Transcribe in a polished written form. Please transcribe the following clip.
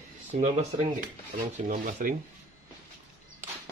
19 ring deh, tolong 19 ring.